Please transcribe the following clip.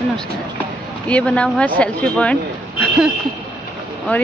नमस्कार। ये बना हुआ है सेल्फी पॉइंट। और।